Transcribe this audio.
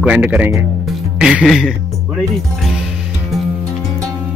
को एंड करेंगे।